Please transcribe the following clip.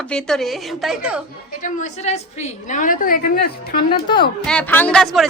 ভেতরে, তাই তো? এটা ময়শ্চারাইজ ফ্রি, না হলে তো এখানকার ঠান্ডা তো। হ্যাঁ, ফাঙ্গাস পড়ে।